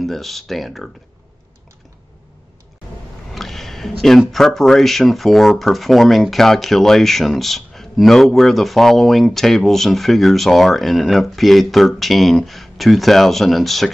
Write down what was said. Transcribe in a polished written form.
This standard. In preparation for performing calculations, know where the following tables and figures are in NFPA 13, 2016.